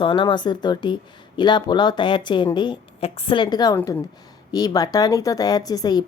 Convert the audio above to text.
సోనా మసూరి తోటి ఇలా పులావ్ తయారు చేయండి, ఎక్సలెంట్గా ఉంటుంది. ఈ బఠానీతో తయారు చేసే ఈ